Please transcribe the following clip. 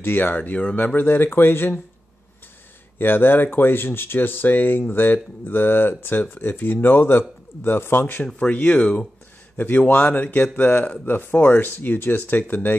Dr. Do you remember that equation? Yeah, that equation's just saying that if you know the function for u, if you want to get the force, you just take the